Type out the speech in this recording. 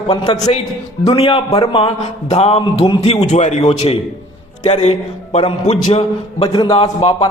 પંથક સહિત દુનિયાભરમાં ધામધૂમથી ઉજવાઈ રહ્યો છે. ત્યારે પરમ પૂજ્ય બજરંગદાસ બાપા.